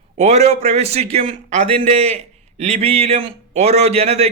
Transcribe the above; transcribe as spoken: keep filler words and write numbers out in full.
ഓരോ പ്രവിശ്യയ്ക്കും അതിന്റെ ലിപിയിലും ഓരോ ജനതയ്ക്കും.